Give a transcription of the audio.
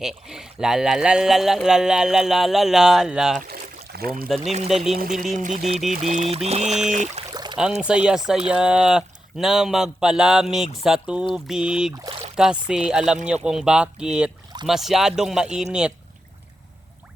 La la la la la la la la la la la la. Boom dalim dalim dilim di di di di di. Ang saya-saya na magpalamig sa tubig kasi alam niyo kung bakit, masyadong mainit.